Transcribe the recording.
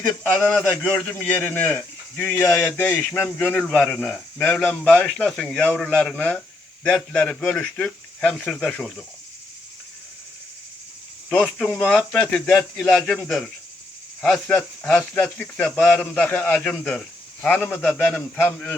Gidip Adana'da gördüm yerini, dünyaya değişmem gönül varını. Mevlam bağışlasın yavrularını, dertleri bölüştük, hem sırdaş olduk. Dostun muhabbeti dert ilacımdır. Hasretlikse bağrımdaki acımdır. Hanımı da benim tam.